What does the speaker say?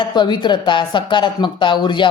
पवित्रता, सकारात्मकता, ऊर्जा.